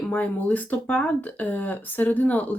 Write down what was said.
Маємо листопад, середина.